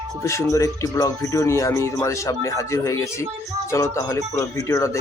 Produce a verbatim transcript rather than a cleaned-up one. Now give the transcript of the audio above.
খুবই সুন্দর একটি ব্লগ ভিডিও নিয়ে আমি তোমাদের সামনে হাজির হয়ে গেছি। চলো তাহলে পুরো ভিডিওটা।